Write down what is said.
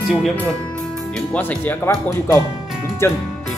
Siêu hiếm luôn, tiếng quá sạch sẽ, các bác có nhu cầu đúng chân thì.